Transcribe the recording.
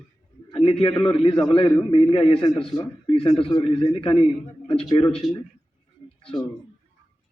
అన్ని థియేటర్లో రిలీజ్ అవ్వలేదు, మెయిన్గా ఏ సెంటర్స్లో, బి సెంటర్స్లో రిలీజ్ అయింది, కానీ మంచి పేరు వచ్చింది. సో.